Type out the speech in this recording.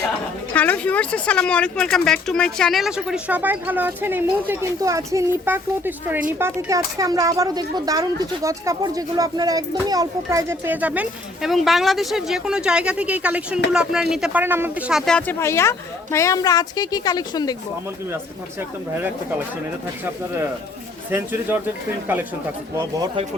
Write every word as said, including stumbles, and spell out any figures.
Hello viewers, আসসালামু আলাইকুম, welcome back to my channel. আশা করি সবাই ভালো আছেন। এই মুহূর্তে কিন্তু আছি নিপা ক্লথ স্টোরে। নিপা থেকে আজকে আমরা আবারও দেখব দারুণ কিছু গজ কাপড়, যেগুলো আপনারা একদমই অল্প প্রাইজে পেয়ে যাবেন এবং বাংলাদেশের যে কোনো জায়গা থেকে এই কালেকশনগুলো আপনারা নিতে পারেন। আমাদের সাথে আছে ভাইয়া। ভাইয়া, আমরা আজকে কি কালেকশন দেখব? আসসালামু আলাইকুম। আজকে থাকছে একদম ভাইরাল একটা কালেকশন। এটা থাকছে আপনার century georgette print collection থাকছে, বহর থাকে।